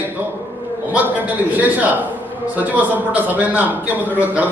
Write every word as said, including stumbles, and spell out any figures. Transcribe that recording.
ಇತ್ತು. ಒಂಬತ್ತು ಗಂಟೆಯಲ್ಲಿ ವಿಶೇಷ ಸಚಿವ ಸಂಪುಟ ಸಭೆಯನ್ನ ಮುಖ್ಯಮಂತ್ರಿಗಳು ಕರೆದು.